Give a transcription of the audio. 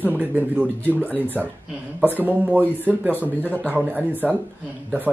Na mu def benn vidéo di jéglu Alioune Sall, parce que moom mooy seule personne bi njëkk a taxaw ne Alioune Sall dafa.